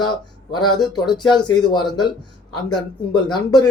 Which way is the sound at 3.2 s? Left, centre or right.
Centre.